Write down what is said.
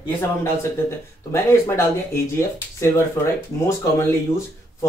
ये सब हम डाल सकते थे। तो मैंने इसमें डाल दिया AgF, silver fluoride, most commonly use.